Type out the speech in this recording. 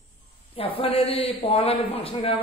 F అనేది polynomial function కాబట్టి.